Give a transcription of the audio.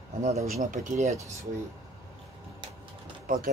Она должна потерять свой